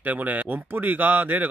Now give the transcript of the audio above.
때문에 원뿌리가 내려가.